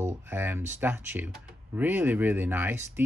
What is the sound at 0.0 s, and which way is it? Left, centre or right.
Speech, centre.